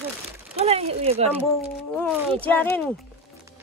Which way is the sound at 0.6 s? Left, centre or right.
Centre.